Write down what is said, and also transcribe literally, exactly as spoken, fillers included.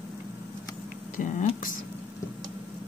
Такс.